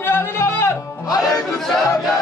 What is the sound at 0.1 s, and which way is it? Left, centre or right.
Music, left.